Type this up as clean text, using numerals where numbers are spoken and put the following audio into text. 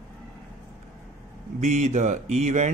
Be the event.